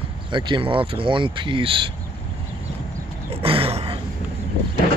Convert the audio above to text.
That came off in one piece.